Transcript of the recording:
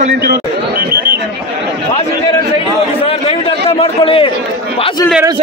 ದಯವಿಟ್ಟು ಅರ್ಥ ಮಾಡ್ಕೊಳ್ಳಿ. ಪಾಸ್.